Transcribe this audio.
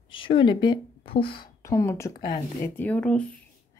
Şöyle bir puf tomurcuk elde ediyoruz.